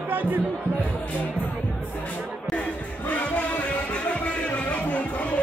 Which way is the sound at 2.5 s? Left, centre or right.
Left.